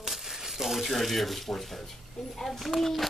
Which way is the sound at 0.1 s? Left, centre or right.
Centre.